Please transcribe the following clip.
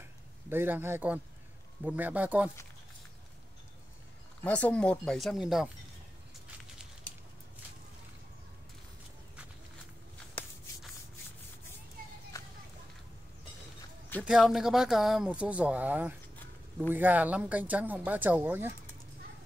Đây đang hai con, một mẹ ba con. Mã số 1 700.000 đồng. Tiếp theo nên các bác một số giỏ đùi gà 5 canh trắng hồng ba chầu các bác nhé.